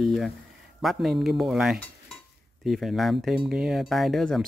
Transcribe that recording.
Thì bắt lên cái bộ này thì phải làm thêm cái tai đỡ giảm.